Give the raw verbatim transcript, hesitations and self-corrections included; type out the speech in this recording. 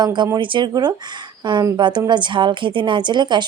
লঙ্কা মরিচের গুঁড়ো, বা তোমরা ঝাল খেতে না চাইলে।